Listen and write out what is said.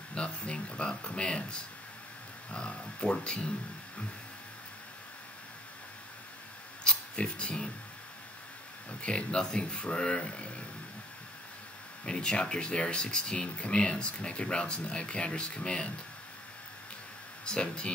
Nothing about commands. 14. 15. Okay, nothing for many chapters there. 16, commands, connected routes and the IP address command. 17.